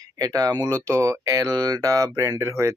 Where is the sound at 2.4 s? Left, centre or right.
Right.